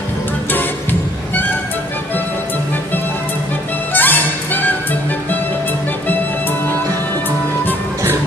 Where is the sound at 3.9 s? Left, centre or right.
Left.